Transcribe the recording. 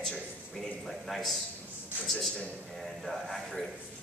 We need like nice, consistent, and accurate.